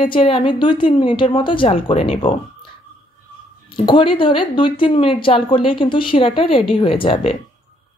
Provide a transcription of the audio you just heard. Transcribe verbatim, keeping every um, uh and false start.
চেড়ে আমি দুই তিন মিনিটের মতো জাল করে নিব। ঘড়ি ধরে দুই তিন মিনিট জাল করলেই কিন্তু শিরাটা রেডি হয়ে যাবে।